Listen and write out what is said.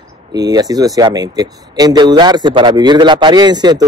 Y así sucesivamente. Endeudarse para vivir de la apariencia, entonces.